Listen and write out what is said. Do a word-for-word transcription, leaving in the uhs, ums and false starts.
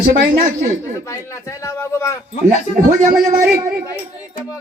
बाई नाचते. बाईल नाचायला वागोबा. हो द्या म्हणजे बारीक. बाई तू इथं.